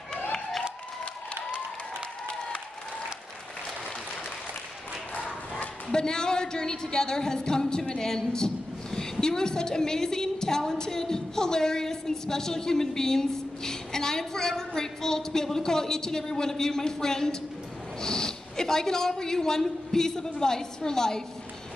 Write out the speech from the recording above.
But now our journey together has come to an end. You are such amazing, talented, hilarious, and special human beings, and I am forever grateful to be able to call each and every one of you my friend. If I can offer you one piece of advice for life,